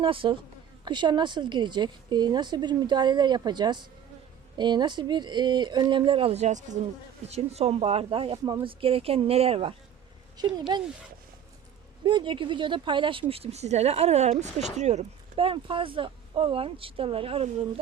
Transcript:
Nasıl? Kışa nasıl girecek? Nasıl bir müdahaleler yapacağız? Nasıl bir önlemler alacağız kızım için sonbaharda yapmamız gereken neler var? Şimdi ben bir önceki videoda paylaşmıştım sizlerle. Arılarımı sıkıştırıyorum. Ben fazla olan çıtaları aralığımda.